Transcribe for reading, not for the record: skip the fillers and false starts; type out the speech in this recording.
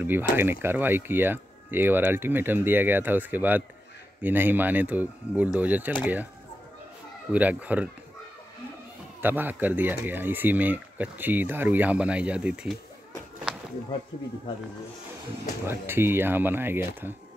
विभाग ने कार्रवाई किया। एक बार अल्टीमेटम दिया गया था, उसके बाद भी नहीं माने तो बुलडोजर चल गया, पूरा घर तबाह कर दिया गया। इसी में कच्ची दारू यहाँ बनाई जाती थी, भट्टी भी दिखा दीजिए। भट्टी यहाँ बनाया गया था।